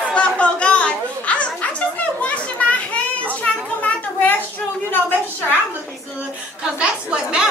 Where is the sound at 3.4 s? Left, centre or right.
Left.